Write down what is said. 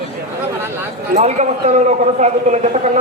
నాలుగవ స్థానంలో కొనసాగుతున్న జత కన్నా.